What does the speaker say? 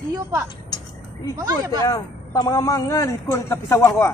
Iyo, Pak. Iko, Tek, ah. Tak manga-manga iko di tapi sawah ko, ah.